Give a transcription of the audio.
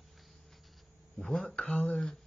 What color